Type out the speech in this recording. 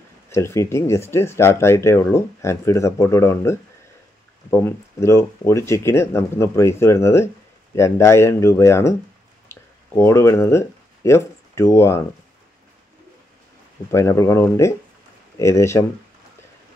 Self eating just സ്റ്റാർട്ടായിട്ടേ ഉള്ളൂ. Hand feed support കൂടെ ഉണ്ട്. അപ്പം ഇതിൽ ഒരു ചിക്കിന് നമുക്കിന്ന് പ്രൈസ് വരുന്നത് 2000 രൂപയാണ്. കോഡ് വരുന്നത് F2 ആണ്. പൈനാപ്പിൾ കോണുണ്ട് ഏകദേശം.